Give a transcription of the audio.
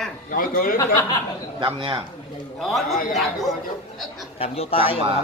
Rồi cười đi được. Trăm nha. Rồi cầm vô tay rồi.